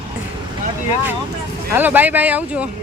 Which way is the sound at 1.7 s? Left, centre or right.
Centre.